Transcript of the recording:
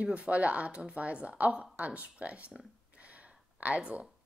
Liebevolle Art und Weise auch ansprechen. Also,